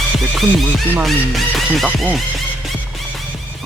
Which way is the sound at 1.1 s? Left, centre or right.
Centre.